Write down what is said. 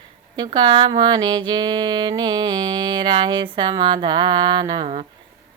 तुका म्हणे जेणे राहे समाधान.